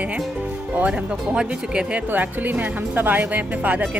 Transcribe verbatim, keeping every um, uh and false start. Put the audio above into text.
हैं और हम लोग पहुंच भी चुके थे। तो एक्चुअली मैं हम सब आए हुए हैं अपने फादर के।